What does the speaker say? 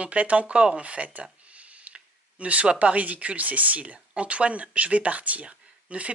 Complète encore, en fait. Ne sois pas ridicule, Cécile. Antoine, je vais partir. Ne fais